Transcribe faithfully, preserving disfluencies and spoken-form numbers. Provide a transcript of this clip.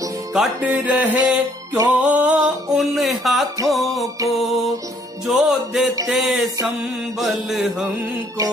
काट रहे क्यों उन हाथों को जो देते संबल हमको।